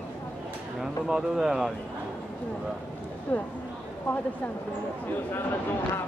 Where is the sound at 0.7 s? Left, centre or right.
Centre.